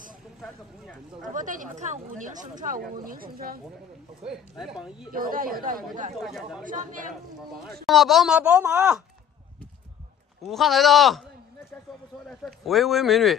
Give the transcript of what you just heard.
主播带你们看五菱神车，五菱神车。有的，有的，有的。上面。宝马，宝马，宝马！武汉来的啊，微微美女。